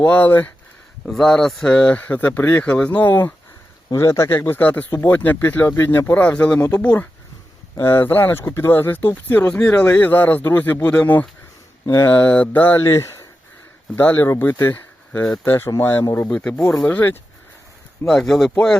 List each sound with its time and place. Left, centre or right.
0.0 s speech: left
1.0 s speech: centre
1.7 s speech: centre
3.9 s speech: left
4.3 s speech: left
4.9 s speech: left
5.6 s speech: left
7.8 s speech: left
12.8 s speech: left
13.9 s speech: left
16.3 s speech: centre
18.0 s speech: centre